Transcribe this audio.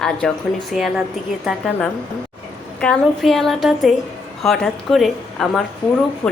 আর যখনই পেয়ালার দিকে তাকালাম, কালো পেয়ালাটাতে হঠাৎ করে আমার পুরো।